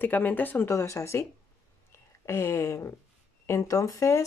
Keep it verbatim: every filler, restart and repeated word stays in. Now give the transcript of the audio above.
Prácticamente son todos así. Eh, entonces...